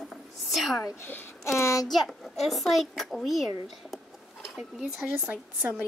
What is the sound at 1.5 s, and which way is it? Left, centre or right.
Speech, left.